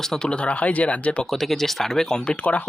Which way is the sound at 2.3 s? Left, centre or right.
Left.